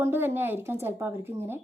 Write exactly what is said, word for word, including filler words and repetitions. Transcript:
കൊണ്ട് തന്നെ ആയിരിക്കാം ചിലപ്പോൾ അവർക്ക് ഇങ്ങനെ.